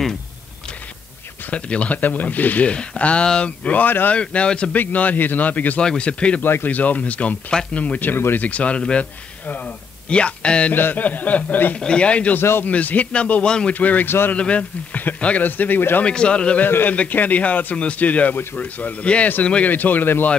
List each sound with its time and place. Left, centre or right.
1.5 s speech: left
4.2 s speech: centre
4.7 s speech: left
5.8 s speech: centre
6.4 s speech: left; by 9.0 s centre
10.0 s speech: centre
10.7 s speech: left
12.4 s a man's voice: left
12.6 s speech: left
13.7 s a man's voice: left
16.0 s speech: centre
16.6 s a man's voice: left; by 19.7 s centre
19.7 s a man's voice: left